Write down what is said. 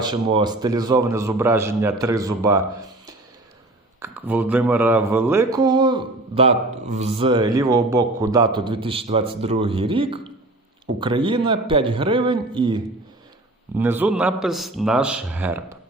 Бачимо стилізоване зображення тризуба Володимира Великого, з лівого боку дату 2022 рік, Україна, 5 гривень і внизу напис «Наш герб».